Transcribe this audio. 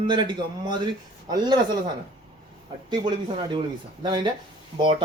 അടിക്കും, അമ്മാതിരി നല്ല രസമുള്ള സാധനം. അടിപൊളി പീസാണ്, അടിപൊളി പീസാണ്. ഇതാണ് അതിന്റെ ബോട്ടം.